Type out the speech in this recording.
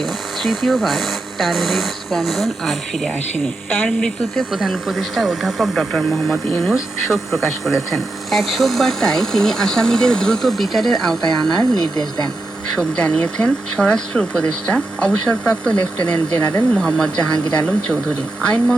তৃতীয়বার তার হৃদস্পন্দন আর ফিরে আসেনি। তার মৃত্যুতে প্রধান উপদেষ্টা অধ্যাপক ডক্টর মোহাম্মদ ইউনূস শোক প্রকাশ করেছেন। এক শোক বার্তায় তিনি আসামিদের দ্রুত বিচারের আওতায় আনার নির্দেশ দেন। শোক জানিয়েছেন স্বরাষ্ট্র উপদেষ্টা অবসরপ্রাপ্ত লেফটেন্যান্ট জেনারেল মোহাম্মদ জাহাঙ্গীর আলম চৌধুরী। আইন।